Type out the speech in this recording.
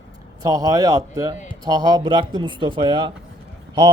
Taha'ya attı. Taha bıraktı Mustafa'ya.